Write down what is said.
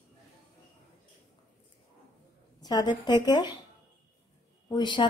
ছাদের থেকে পুঁই শাক।